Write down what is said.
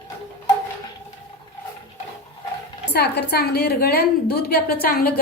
साखर चांगली विरघळल्या, दूध बी आपलं चांगलं.